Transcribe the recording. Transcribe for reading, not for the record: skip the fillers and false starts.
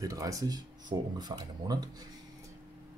P30 vor ungefähr einem Monat.